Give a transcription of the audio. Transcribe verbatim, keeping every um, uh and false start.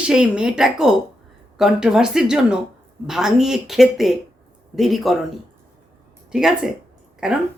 সেই মেয়েটাকেও কন্ট্রোভার্সির জন্য ভাঙিয়ে খেতে দেরি করনি, ঠিক আছে? কারণ।